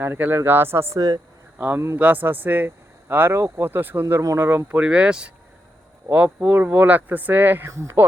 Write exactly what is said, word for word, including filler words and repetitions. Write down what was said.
নারকেলের গাছ আছে, আম গাছ আছে, আরও কত সুন্দর মনোরম পরিবেশ, অপূর্ব লাগতেছে।